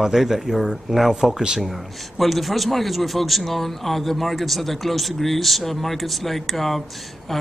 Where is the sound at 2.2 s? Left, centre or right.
Centre.